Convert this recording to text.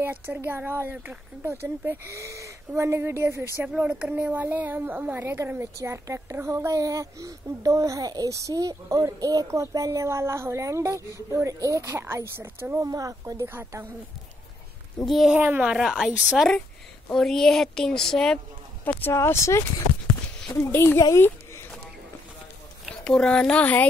HR 11 वाले tractor टोचन पे one video फिर से अपलोड करने वाले हैं। हम हमारे घर में 4 ट्रैक्टर हो गए हैं, 2 हैं एसी और एक वो पहले वाला हॉलैंड और एक है आइसर। चलो मैं आपको दिखाता हूँ। ये है हमारा आइसर और ये है 350 DI पुराना है।